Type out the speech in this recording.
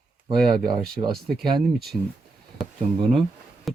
Bayağı bir arşiv. Aslında kendim için yaptım bunu.